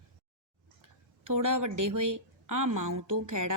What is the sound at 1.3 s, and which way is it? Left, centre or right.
Speech, right.